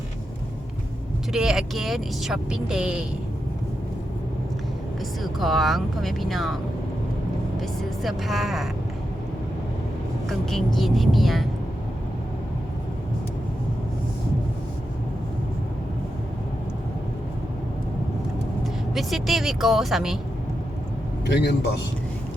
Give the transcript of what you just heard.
Today again is shopping day. ไปซื้อของพ่อแม่พี่น้อง ไปซื้อเสื้อผ้า กางเกงยีนให้เมีย Which city we go สามี Gengenbach.